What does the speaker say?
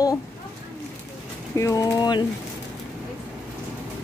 Yun.